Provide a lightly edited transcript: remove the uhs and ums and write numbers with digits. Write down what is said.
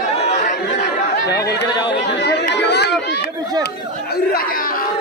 जाओ बोल के, जाओ बोल के।